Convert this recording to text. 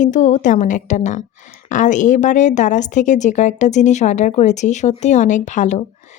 কিন্তু তেমন একটা না। আর এবারে দারাজ থেকে যে কয়েকটা জিনিস অর্ডার করেছি সত্যিই অনেক ভালো।